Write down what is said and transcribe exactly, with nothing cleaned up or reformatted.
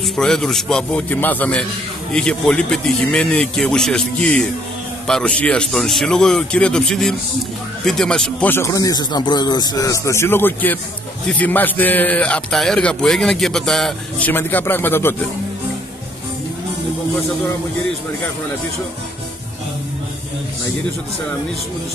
Τους προέδρους που από ό,τι μάθαμε είχε πολύ πετυχημένη και ουσιαστική παρουσία στον Σύλλογο. Κύριε Τοψίδη, πείτε μας πόσα χρόνια ήσασταν πρόεδρος στο Σύλλογο και τι θυμάστε από τα έργα που έγιναν και από τα σημαντικά πράγματα τότε. Λοιπόν, Κώστα, τώρα μου γυρίζεις μερικά χρόνια πίσω. Να γυρίσω τις αναμνήσεις μου.